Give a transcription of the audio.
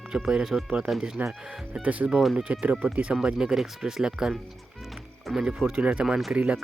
पहिल्यासोबत पळताना दिसणार. तर तसंच भावांनो, छत्रपती संभाजीनगर एक्सप्रेस लखन म्हणजे फॉर्च्युनरचा मानकरी.